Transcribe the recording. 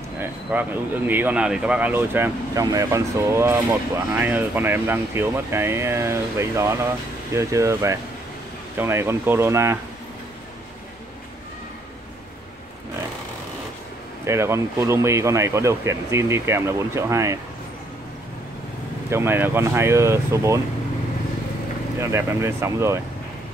Đấy, các bác ưng ý con nào thì các bác alo cho em. Trong này con số 1 của hai con này em đang thiếu mất cái váy gió nó chưa về. Trong này con Corona. Đấy. Đây là con Kurumi, con này có điều khiển zin đi kèm là 4,2 triệu. Trong này là con Haier số 4. Rất là đẹp, em lên sóng rồi.